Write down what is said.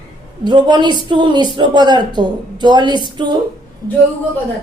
দ্রবণ is to মিশ্র পদার্থ, জল is to যৌগ পদার্থ।